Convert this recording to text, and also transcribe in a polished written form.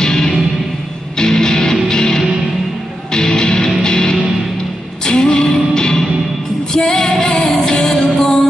Tú que pierdes el